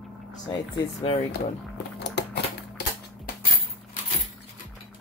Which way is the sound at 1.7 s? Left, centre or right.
Left.